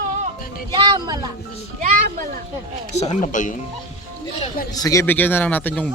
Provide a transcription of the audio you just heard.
Saan na ba yun? Sige, bigyan na lang natin yung